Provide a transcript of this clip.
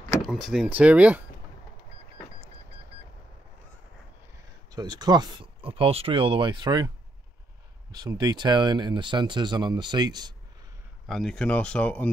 Onto the interior. So it's cloth upholstery all the way through, with some detailing in the centres and on the seats, and you can also